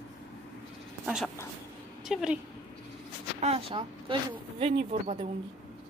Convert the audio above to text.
Așa. Ce vrei? Așa, că veni vorba de unghii.